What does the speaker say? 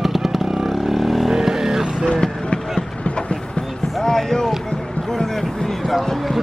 Dai, oh, ancora non è finita.